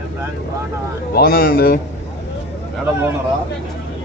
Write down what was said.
బాగున్నానండి మేడం, బాగున్నారా?